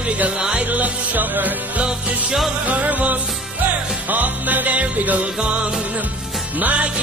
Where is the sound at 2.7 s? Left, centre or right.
Right.